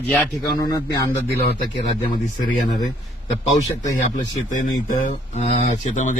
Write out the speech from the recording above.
या ठिकाणूनच मी अंदाज दिला होता की राज्यामध्ये सरी येणार आहे. तर पाहू शकता, हे आपलं शेत आहे ना, इथं शेतामध्ये.